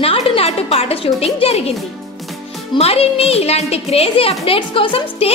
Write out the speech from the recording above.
నాటు నాటు పాట షూటింగ్ జరిగింది. మరిన్ని ఇలాంటి క్రేజీ అప్డేట్స్ కోసం స్టే.